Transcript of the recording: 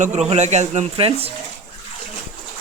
గృహలోకి వెళ్తున్నాం ఫ్రెండ్స్.